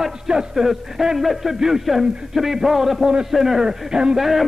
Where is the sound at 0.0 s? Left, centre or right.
Centre.